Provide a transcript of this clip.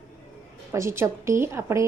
પછી ચપટી આપણે.